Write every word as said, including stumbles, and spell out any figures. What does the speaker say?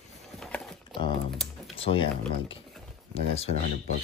Um, so yeah, I'm like, like I spent a hundred bucks.